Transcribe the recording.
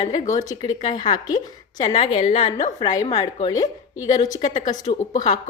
ಅಂದರೆ ಗೋರ್ಚಿಕ್ಕಡಿಕಾಯಿ ಹಾಕಿ ಚೆನ್ನಾಗಿ ಎಲ್ಲನೂ ಫ್ರೈ ಮಾಡ್ಕೊಳ್ಳಿ. ಈಗ ರುಚಿಗೆ ತಕ್ಕಷ್ಟು ಉಪ್ಪು.